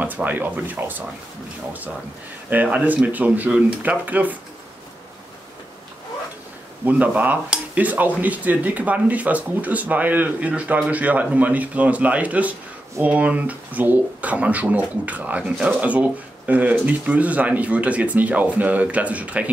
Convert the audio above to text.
2, ja, würde ich auch sagen. Würde ich auch sagen. Alles mit so einem schönen Klappgriff. Wunderbar. Ist auch nicht sehr dickwandig, was gut ist, weil Edelstahlgeschirr halt nun mal nicht besonders leicht ist. Und so kann man schon noch gut tragen. Ja? Also nicht böse sein, ich würde das jetzt nicht auf eine klassische Trekking